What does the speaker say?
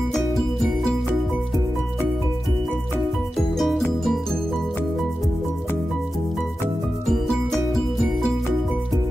(no speech)